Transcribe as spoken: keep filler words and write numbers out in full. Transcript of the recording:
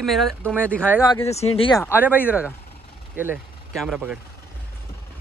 मेरा तुम्हें दिखाएगा आगे से सीन, ठीक है। अरे भाई इधर आ जा, ये ले कैमरा पकड़।